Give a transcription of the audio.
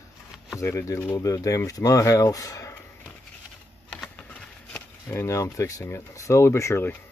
Zeta did a little bit of damage to my house, and now I'm fixing it slowly but surely.